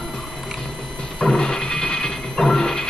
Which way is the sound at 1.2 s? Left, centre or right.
Left.